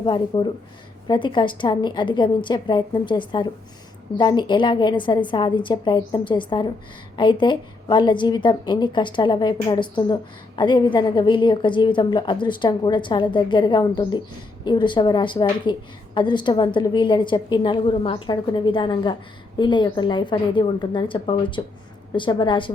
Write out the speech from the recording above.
పారిపోరు. ప్రతి కష్టాన్ని అధిగమించే ప్రయత్నం చేస్తారు. దాన్ని ఎలాగైనా సరే సాధించే ప్రయత్నం చేస్తారు. అయితే వాళ్ళ జీవితం ఎన్ని కష్టాల వైపు నడుస్తుందో అదేవిధంగా వీళ్ళ యొక్క జీవితంలో అదృష్టం కూడా చాలా దగ్గరగా ఉంటుంది. ఈ వృషభ రాశి వారికి అదృష్టవంతులు వీళ్ళని చెప్పి నలుగురు మాట్లాడుకునే విధానంగా వీళ్ళ యొక్క లైఫ్ అనేది ఉంటుందని చెప్పవచ్చు. వృషభ రాశి.